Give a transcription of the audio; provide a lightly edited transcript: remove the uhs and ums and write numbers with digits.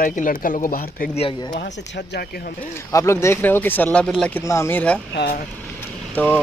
है कि लड़का लोगों को बाहर फेंक दिया गया है। वहाँ से छत जाके हम आप लोग देख रहे हो कि सरला बिरला कितना अमीर है। हाँ। तो।